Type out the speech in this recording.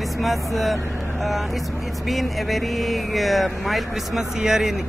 Christmas, it's been a very mild Christmas here in.